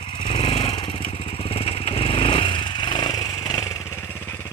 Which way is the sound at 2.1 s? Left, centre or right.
Left.